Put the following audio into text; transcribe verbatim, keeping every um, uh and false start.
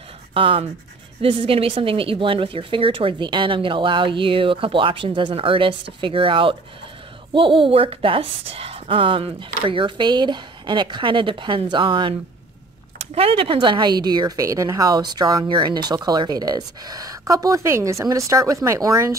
Um, this is gonna be something that you blend with your finger towards the end. I'm gonna allow you a couple options as an artist to figure out what will work best, um, for your fade, and it kinda depends on Kinda depends on how you do your fade and how strong your initial color fade is. A couple of things. I'm gonna start with my orange.